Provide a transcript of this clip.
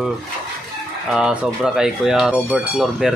Sobra kay Kuya Robert Norbert.